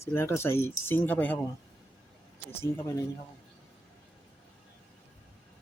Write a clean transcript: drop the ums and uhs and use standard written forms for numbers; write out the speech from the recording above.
เสร็จแล้วก็ใส่ซิงค์เข้าไปครับผม ใส่ซิงค์เข้าไปเลยนะครับผม